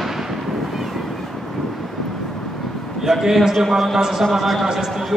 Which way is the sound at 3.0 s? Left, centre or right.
Centre.